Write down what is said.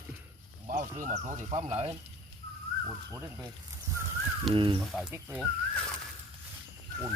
เบ้าซื้อมาปลูกที่ปั๊มไหล กูเล่นไป ตายติ๊กไป